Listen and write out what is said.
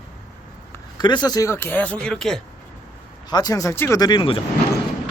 그래서 저희가 계속 이렇게 하체 영상 찍어 드리는 거죠.